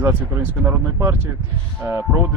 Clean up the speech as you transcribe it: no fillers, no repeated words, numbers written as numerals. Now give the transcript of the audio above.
Української народної партії проводить.